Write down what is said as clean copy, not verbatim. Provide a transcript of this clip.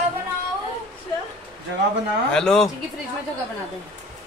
जगह बना। Hello. Fridge में जगह बना दे।